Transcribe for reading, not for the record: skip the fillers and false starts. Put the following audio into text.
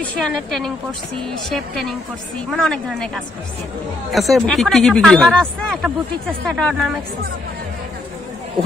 বিউটিশিয়ানের training করছি, chef training করছি, মানে অনেক ধরনের কাজ করছি। আছে এবং কি কি বিক্রি হয়? পার্লার আছে, একটা বুটিক্স আছে, একটা অর্নামেন্টস আছে।